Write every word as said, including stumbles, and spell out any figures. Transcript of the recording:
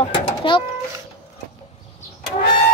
Nope.